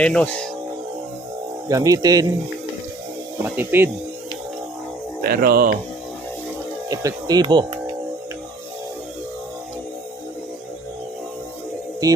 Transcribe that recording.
Menos gamitin, matipid, pero epektibo.